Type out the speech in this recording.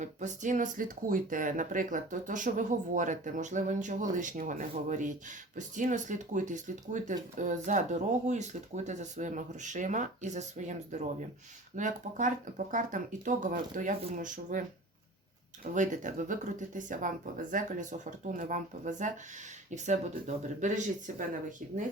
Постійно слідкуйте, наприклад, то, що ви говорите, можливо, нічого лишнього не говоріть. Постійно слідкуйте, слідкуйте за дорогою, слідкуйте за своїми грошима і за своїм здоров'ям. Ну, як по картам итогово, то я думаю, що ви вийдете, ви викрутитеся, вам повезе, колесо фортуни вам повезе, і все буде добре. Бережіть себе на вихідних.